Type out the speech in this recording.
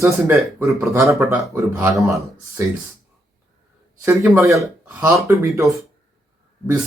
ബിസിനസിന്റെ ഒരു പ്രധാനപ്പെട്ട ഒരു ഭാഗമാണ് സെയിൽസ്. ശരിക്കും പറഞ്ഞാൽ heart beat of business.